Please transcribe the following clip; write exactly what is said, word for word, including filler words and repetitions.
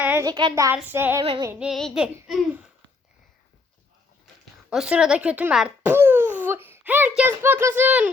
Ne kadar sevmemeliydin. O sırada kötü Mert. Puf! Herkes patlasın.